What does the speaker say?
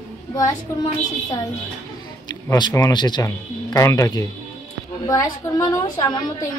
বয়স্ক মানুষই চাই। বয়স্ক মানুষই চান, কারণটা কি? বয়স্ক মানুষ আমার মতো।